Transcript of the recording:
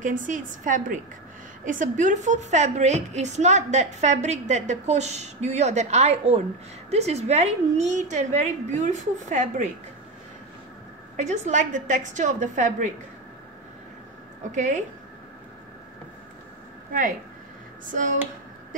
Can see it's fabric. It's a beautiful fabric. It's not that fabric that the Coach New York that I own. This is very neat and very beautiful fabric. I just like the texture of the fabric. Okay, right, so.